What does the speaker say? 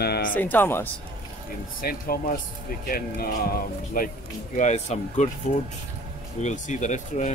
St. Thomas. In St. Thomas, we can like enjoy some good food. We will see the restaurant.